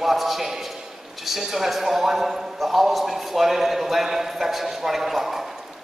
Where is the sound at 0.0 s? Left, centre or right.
Centre.